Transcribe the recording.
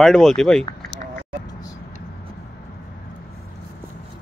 Wide ball थी भाई।